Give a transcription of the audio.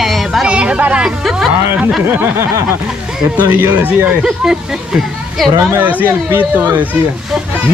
Varón. Es varón. Ah, entonces yo decía, por ahí me decía el pito, me decía.